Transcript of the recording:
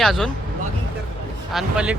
अजून. आणि पली.